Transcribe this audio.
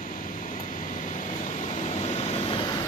(no speech)